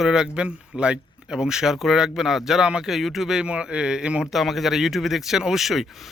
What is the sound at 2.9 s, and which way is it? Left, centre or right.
Speech, centre.